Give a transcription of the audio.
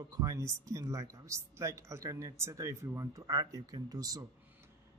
Coin skin light up. It's like alternate setup. If you want to add, you can do so.